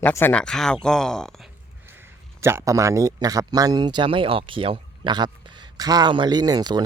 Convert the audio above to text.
ลักษณะข้าวก็ จะประมาณนี้นะครับ มันจะไม่ออกเขียวนะครับ ข้าวมะลิ